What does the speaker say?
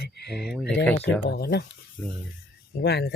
โอ้ย แสดงว่าเพิ่นออกแล้วเนาะ แม่น เมื่อวาน